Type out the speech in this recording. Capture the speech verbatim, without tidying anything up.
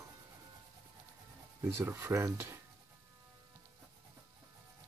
Visit a friend.